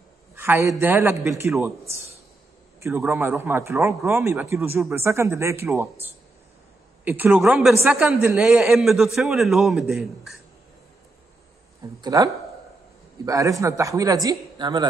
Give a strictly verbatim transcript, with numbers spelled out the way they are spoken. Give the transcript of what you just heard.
هيديها لك بالكيلو وات. كيلو جرام هيروح مع كيلو جرام، يبقى كيلو جول per second اللي هي كيلو وات. الكيلو جرام per second اللي هي m dot fuel اللي هو مديها لك. حلو الكلام؟ يبقى عرفنا التحويله دي نعملها.